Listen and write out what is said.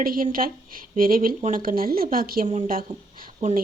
படுகின்றாய்? விரைவில் உனக்கு நல்ல பாக்கியம் உண்டாகும். உன்னை.